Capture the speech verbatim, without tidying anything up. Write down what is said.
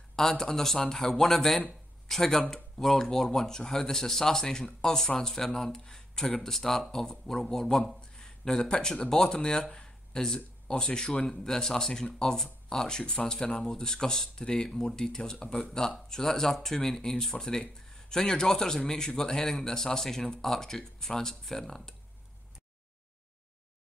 And to understand how one event triggered World War One. So how this assassination of Franz Ferdinand triggered the start of World War One. Now the picture at the bottom there is obviously showing the assassination of Archduke Franz Ferdinand. We'll discuss today more details about that. So that is our two main aims for today. So in your jotters, if you make sure you've got the heading, the assassination of Archduke Franz Ferdinand.